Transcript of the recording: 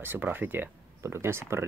Suprafit ya. Bentuknya seperti